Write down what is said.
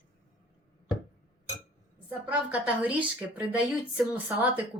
Заправка та горішки придають цьому салатику.